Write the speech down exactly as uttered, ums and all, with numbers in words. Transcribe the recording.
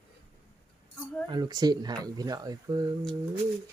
เอาลูกชิ้นให้พี่น้องเอ้ยปื้อ